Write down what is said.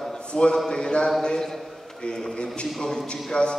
fuerte, grande, en chicos y chicas.